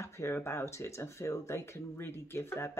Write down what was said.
Happier about it and feel they can really give their